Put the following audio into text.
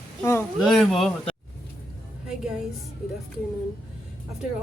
Oh. Loy mo. Hi guys, good afternoon. After